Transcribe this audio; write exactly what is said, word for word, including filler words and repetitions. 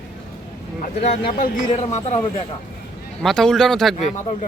আর যেটা নেপাল গির, এটার মাথাটা হবে বেঁকা। মাথা উল্টানো থাকবে। হ্যাঁ, মাথা উল্টা।